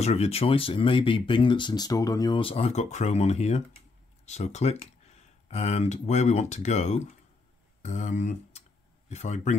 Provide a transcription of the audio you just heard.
Of your choice. It may be Bing that's installed on yours. I've got Chrome on here. So click, and where we want to go, if I bring